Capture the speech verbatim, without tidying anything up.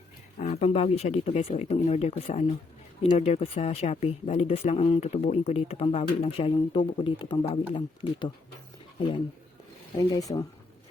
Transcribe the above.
Ah, pambawi siya dito guys. Oh, itong in-order ko sa ano, in-order ko sa Shopee. Bali dos lang ang tutubuin ko dito. Pambawi lang siya. Yung tubo ko dito, pambawi lang dito. Ayan. Ayan guys, oh.